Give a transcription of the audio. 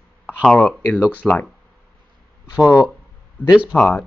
how it looks like. For this part,